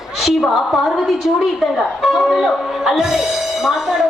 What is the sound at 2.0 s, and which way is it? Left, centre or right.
Speech, centre.